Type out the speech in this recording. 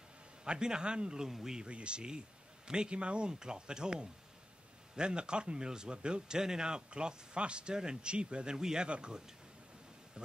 I'd been a handloom weaver, you see, making my own cloth at home. Then the cotton mills were built, turning out cloth faster and cheaper than we ever could. There